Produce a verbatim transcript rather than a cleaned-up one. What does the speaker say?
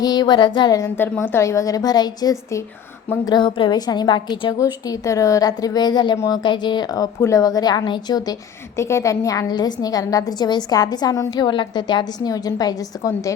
ही वरात झाल्यानंतर मग तळी वगैरे भरायची असते, मग गृहप्रवेश आणि बाकीच्या गोष्टी. तर रात्री वेळ झाल्यामुळं काही जे फुलं वगैरे आणायचे होते ते काही त्यांनी आणलेच नाही, कारण रात्रीच्या वेळेस काय आधीच आणून ठेवावं लागतं, ते आधीच नियोजन पाहिजे असतं कोणते.